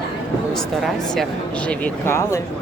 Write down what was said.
В рестораціях живі кали.